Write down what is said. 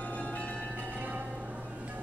(no speech)